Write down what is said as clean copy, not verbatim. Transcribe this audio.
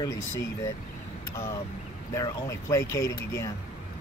See that they're only placating again.